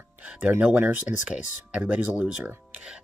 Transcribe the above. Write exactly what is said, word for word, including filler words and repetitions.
There are no winners in this case. Everybody's a loser.